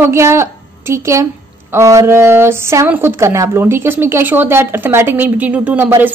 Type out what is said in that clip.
हो गया, ठीक है। और 7 खुद करना है आप लोगों, ठीक है। उसमें क्या, show that arithmetic mean between two number is।